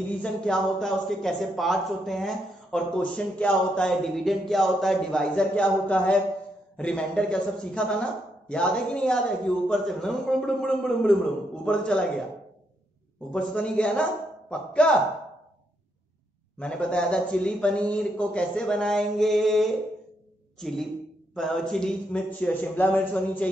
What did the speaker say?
Division क्या होता है, उसके कैसे पार्ट्स होते हैं, और क्वोशेंट क्या होता है, डिविडेंड क्या होता है, डिवाइजर क्या होता है, रिमाइंडर क्या, सब सीखा था ना? याद है कि नहीं याद है? कि ऊपर से ऊपर से चला गया, ऊपर से तो नहीं गया ना? पक्का? मैंने बताया था चिली पनीर को कैसे बनाएंगे, चिली मिर्च, शिमला मिर्च होनी चाहिए।